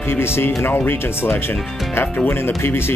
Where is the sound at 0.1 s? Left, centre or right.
Left.